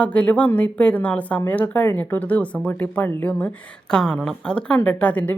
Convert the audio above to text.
പകൽ വന്ന് ഈ പെരുന്നാൾ സമയമൊക്കെ കഴിഞ്ഞിട്ട് ഒരു ദിവസം പോയിട്ട് ഈ പള്ളി ഒന്ന് കാണണം. അത് കണ്ടിട്ട് അതിന്റെ.